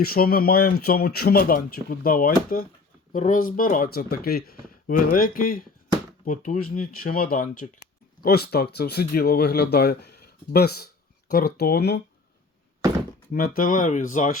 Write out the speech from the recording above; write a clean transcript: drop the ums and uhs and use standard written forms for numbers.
І що ми маємо в цьому чемоданчику? Давайте розбиратися. Такий великий, потужний чемоданчик. Ось так це все діло виглядає без картону. Металеві защ.